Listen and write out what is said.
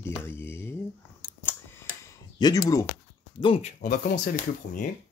Derrière. Il y a du boulot. Donc, on va commencer avec le premier.